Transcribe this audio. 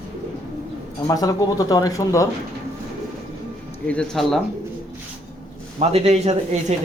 আর মাশাআল্লাহ কবুতরটা অনেক সুন্দর। এই যে ছাড়লাম, মাদিটা এই সাথে এই সাইডে।